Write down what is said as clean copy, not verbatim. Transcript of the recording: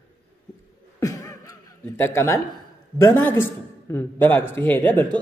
ይጠቀማል። በማግስቱ ሄደ በልቶ።